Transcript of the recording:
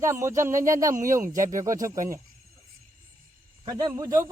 મોજમ નહીં જતા, હું ઊંઝા ભેગો છું કને કદાચ હું જઉં.